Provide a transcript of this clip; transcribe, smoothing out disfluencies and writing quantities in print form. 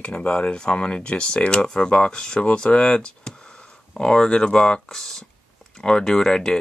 Thinking about it, if I'm gonna just save up for a box of triple threads, or get a box, or do what I did.